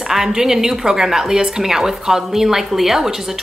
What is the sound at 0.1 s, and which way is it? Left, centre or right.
A woman's voice, centre.